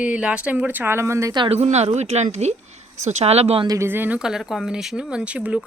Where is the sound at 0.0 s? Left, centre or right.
Centre; by 0.9 s right.